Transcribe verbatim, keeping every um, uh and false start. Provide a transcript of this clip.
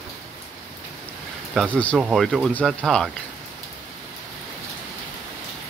Das ist so heute unser Tag.